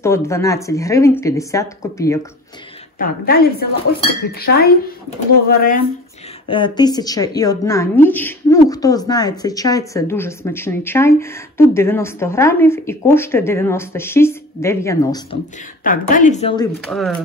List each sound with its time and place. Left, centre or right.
0.0 s a woman's voice: centre
3.0 s speech: left
6.4 s a woman's voice: centre
15.8 s speech: left
16.8 s speech: centre